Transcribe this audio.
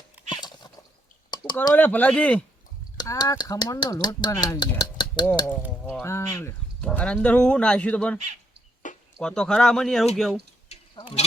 શું કરો લે ભલાજી? આ ખમણનો લોટ બનાવી ગયા. ઓહો હો. હા, લે. અને અંદર હું નાખ્યું તો પણ કો તો ખરા મને યાર, હું કેવું?